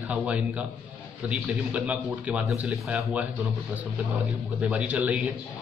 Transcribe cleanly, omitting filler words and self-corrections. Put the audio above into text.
लिखा हुआ है इनका। प्रदीप ने भी मुकदमा कोर्ट के माध्यम से लिखवाया हुआ है। दोनों पर परस्पर मुकदमेबाजी चल रही है।